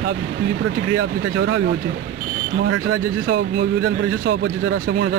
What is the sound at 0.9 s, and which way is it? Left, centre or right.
Speech, right.